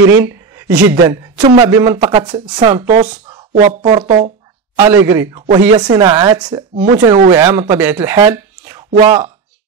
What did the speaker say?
جدا. ثم بمنطقة سانتوس وبورتو أليغري، وهي صناعات متنوعة من طبيعة الحال.